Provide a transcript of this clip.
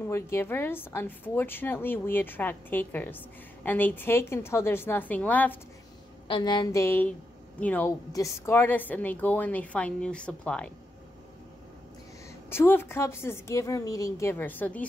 We're givers, unfortunately, we attract takers. And they take until there's nothing left, and then they, you know, discard us, and they go and they find new supply. Two of Cups is giver meeting giver. So these